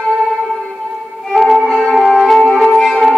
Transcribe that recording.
(no speech)